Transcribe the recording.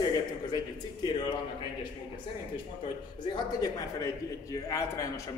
Beszélgettünk az egyik cikkéről, annak rendes módja szerint, és mondta, hogy azért hadd tegyek már fel egy általánosabb